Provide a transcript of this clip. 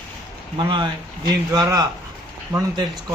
మన దీని ద్వారా మనం తెలుసుకో.